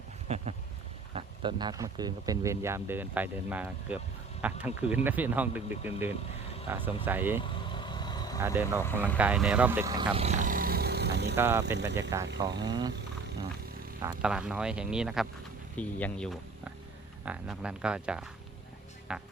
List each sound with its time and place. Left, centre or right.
0.3 s a sound: right
1.1 s speech: centre
7.7 s vehicle: centre
8.4 s speech: centre; by 11.3 s right
11.3 s speech: centre
14.0 s speech: centre